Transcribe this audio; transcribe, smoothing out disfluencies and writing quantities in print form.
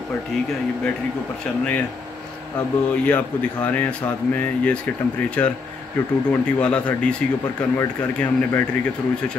ऊपर, ठीक है, ये बैटरी के ऊपर चल रहे हैं। अब ये आपको दिखा रहे हैं साथ में ये इसके टेम्परेचर जो 220 वाला था डीसी के ऊपर कन्वर्ट करके हमने बैटरी के थ्रू इसे।